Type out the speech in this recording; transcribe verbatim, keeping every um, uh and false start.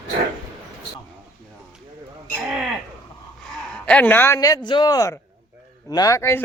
એ ના ને જ જોર ના કઈ.